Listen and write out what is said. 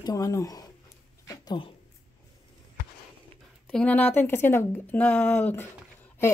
Yung ano, ito. Tingnan natin kasi.